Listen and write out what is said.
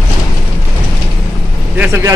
Yes,